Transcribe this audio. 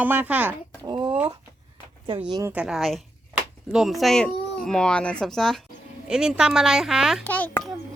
อกมาค่ะ โอ้ เจ้าหญิงกระได ล่มใส่หมอนั่นซับซะเอลินตำอะไรคะ ใช่.